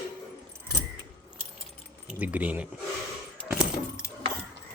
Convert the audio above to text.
இது க்ரீனு.